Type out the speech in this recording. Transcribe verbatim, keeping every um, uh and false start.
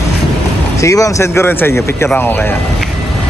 Sige ma'am, send ko rin sa inyo. Picture ko kaya.